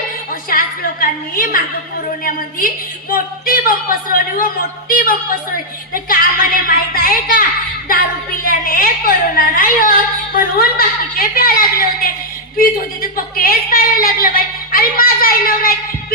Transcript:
अशाच लोकांनी माग कोरोनामध्ये मोठी बंब पसरवली व मोठी बंब पसरवली. तर का म्हणे माहित आहे का, दारू पिल्याने कोरोना नाही होत, म्हणून बाकीचे प्यायला लागले होते. पित होते ते पक्केच प्यायला लागले बाई. आणि माझा नवरा.